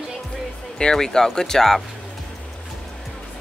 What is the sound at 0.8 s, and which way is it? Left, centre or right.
Speech, centre.